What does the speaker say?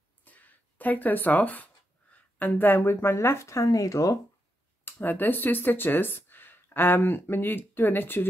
Take those off, and then with my left hand needle, now those two stitches, when you do a knit two,